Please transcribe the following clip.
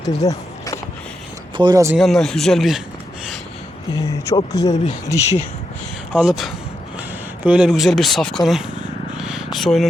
De Poyraz'ın yanından güzel bir çok güzel bir dişi alıp böyle bir güzel bir safkanın soyunun.